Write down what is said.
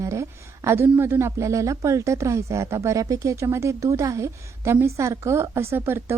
आहे. अधूनमधून आपल्याला याला पलटत राहायचं आहे. आता बऱ्यापैकी याच्यामध्ये दूध आहे, त्यामुळे सारखं असं.